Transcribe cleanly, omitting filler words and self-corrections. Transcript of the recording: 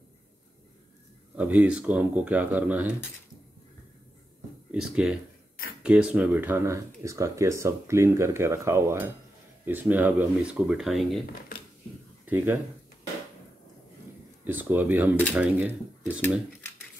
अभी इसको हमको क्या करना है, इसके केस में बिठाना है। इसका केस सब क्लीन करके रखा हुआ है, इसमें अब हम इसको बिठाएंगे, ठीक है। इसको अभी हम बिठाएंगे इसमें।